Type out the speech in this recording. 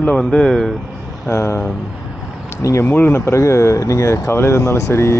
வந்து நீங்கள் மூழ்கின பிறகு நீங்கள் கவலையில் இருந்தாலும் சரி,